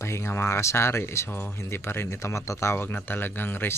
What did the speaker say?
Pahinga mga kasari. So hindi pa rin ito matatawag na talagang rest.